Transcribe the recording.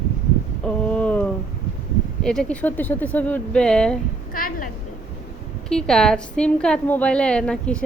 ও, এটা কি সত্যি সত্যি ছবি উঠবে? কার্ড লাগবে। কি কার্ড? সিম কার্ড মোবাইলে না কিসের?